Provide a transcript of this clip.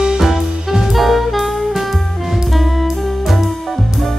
(no speech)